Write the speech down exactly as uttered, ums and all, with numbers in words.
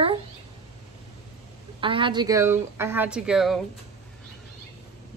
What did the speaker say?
I had to go, I had to go.